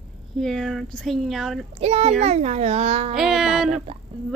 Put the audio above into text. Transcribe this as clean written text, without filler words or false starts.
Here, just hanging out here. La, la, la, la, And